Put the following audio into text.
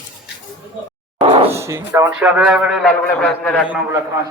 এসছি। ডাউন শিয়ালদা গাড়ি লালগোলা প্যাসেঞ্জার 1 নম্বর প্ল্যাটফর্ম।